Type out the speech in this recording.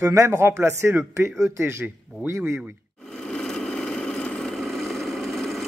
Peut même remplacer le PETG. Oui, oui, oui.